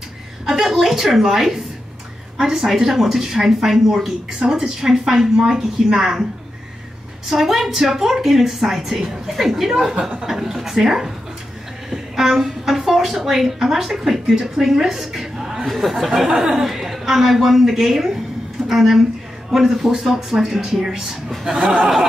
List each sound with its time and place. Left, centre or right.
0.5 s speech: centre
7.2 s speech: centre
21.5 s speech: right